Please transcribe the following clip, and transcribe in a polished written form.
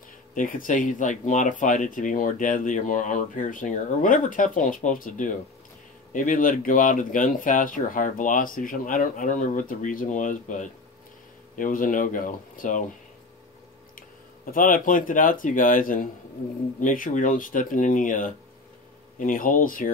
They could say he's like modified it to be more deadly or more armor piercing or whatever Teflon was supposed to do. Maybe it let it go out of the gun faster or higher velocity or something. I don't remember what the reason was, but it was a no-go. So I thought I'd point that out to you guys and make sure we don't step in any holes here.